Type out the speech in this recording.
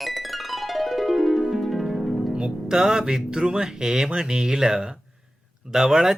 ముక్తా విద్రుమ హేమ నీల ధవళ.